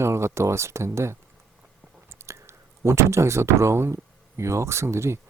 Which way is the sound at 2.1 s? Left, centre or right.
Right.